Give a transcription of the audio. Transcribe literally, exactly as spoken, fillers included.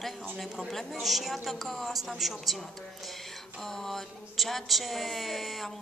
A unei probleme și iată că asta am și obținut. Ceea ce am